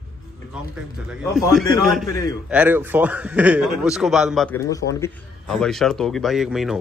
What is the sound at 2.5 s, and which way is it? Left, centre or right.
Speech, centre.